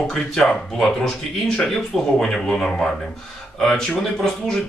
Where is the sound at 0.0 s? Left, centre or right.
Centre.